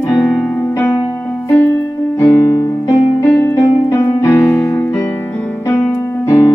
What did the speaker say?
(no speech)